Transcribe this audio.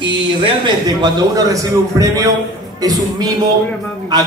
Y realmente cuando uno recibe un premio es un mimo a